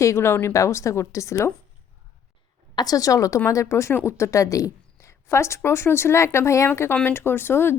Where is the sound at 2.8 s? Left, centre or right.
Left.